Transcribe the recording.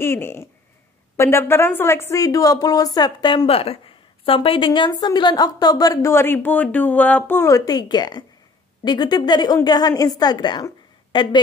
Ini. Pendaftaran seleksi 20 September sampai dengan 9 Oktober 2023. Dikutip dari unggahan Instagram,